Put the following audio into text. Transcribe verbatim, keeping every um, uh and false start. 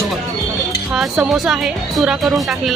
हा समोसा आहे, चुरा करून टाकलेला.